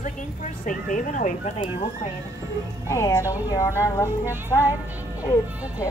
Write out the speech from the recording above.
Looking for a safe haven away from the evil queen. And over here on our left-hand side, it's the tail.